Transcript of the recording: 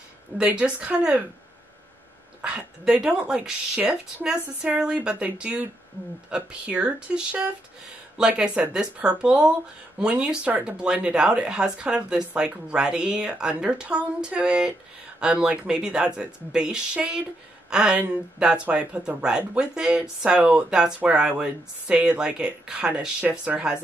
They just kind of, they don't like shift necessarily, but they do appear to shift. Like I said, this purple, when you start to blend it out, it has kind of this like reddy undertone to it. Like maybe that's its base shade, and that's why I put the red with it. So that's where I would say like it kind of shifts or has